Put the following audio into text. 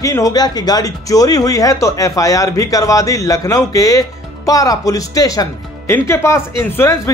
यकीन हो गया कि गाड़ी चोरी हुई है तो एफआईआर भी करवा दी लखनऊ के पारा पुलिस स्टेशन में। इनके पास इंश्योरेंस भी।